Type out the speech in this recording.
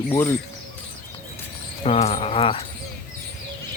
બોરી. હા.